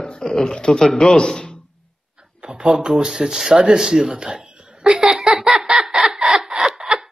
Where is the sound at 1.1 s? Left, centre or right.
Left.